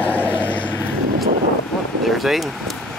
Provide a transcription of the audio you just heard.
There's Aiden.